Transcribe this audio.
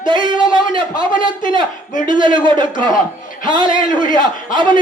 ദൈവം അവന്റെ ഭവനത്തിന് വിടുതൽ കൊടുക്കും. ഹല്ലേലൂയ. അവന്.